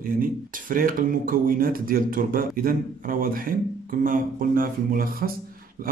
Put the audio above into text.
يعني تفريق المكونات ديال التربة. إذا راه واضحين كما قلنا في الملخص.